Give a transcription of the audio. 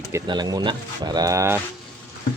Pit na lang muna para.